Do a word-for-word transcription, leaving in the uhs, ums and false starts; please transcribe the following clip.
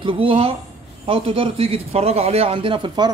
تطلبوها أو تقدروا تيجي تتفرجوا عليها عندنا في الفرع.